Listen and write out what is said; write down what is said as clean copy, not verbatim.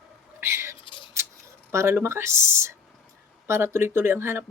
Para lumakas. Para tuloy-tuloy ang hanap.